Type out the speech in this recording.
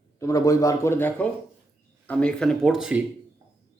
তোমরা বই বার করে দেখো, আমি এখানে পড়ছি।